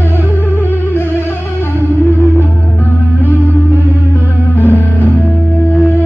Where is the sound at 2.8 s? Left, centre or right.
Left.